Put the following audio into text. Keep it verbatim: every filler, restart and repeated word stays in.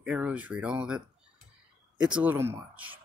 Arrows, read all of it. It's a little much.